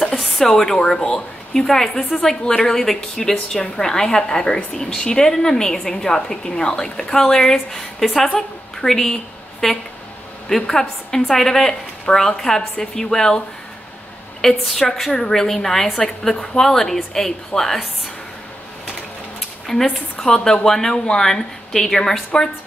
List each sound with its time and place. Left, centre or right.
0.1 s a woman's voice: centre
14.4 s a woman's voice: centre
19.6 s a woman's voice: centre